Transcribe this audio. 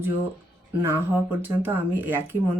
পুজো না হওয়া পর্যন্ত আমি একই মন্দির।